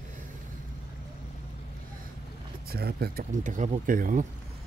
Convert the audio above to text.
자, 앞에 조금 더 가볼게요.